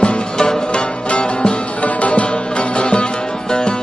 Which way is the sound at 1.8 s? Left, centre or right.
Left.